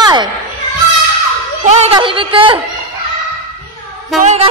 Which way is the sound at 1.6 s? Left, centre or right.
Centre.